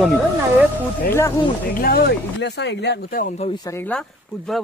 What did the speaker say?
আমি। নাই, এই ভূত এইগিলা শুন, এইগিলা ঐ, এইগিলা চা, এইগিলা গোটেই অন্ধবিশ্বাস, এইগিলা ফুটবল।